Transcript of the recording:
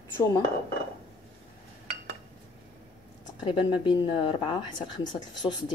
الثومه تقريبا ما بين 4 حتى ل 5 الفصوص.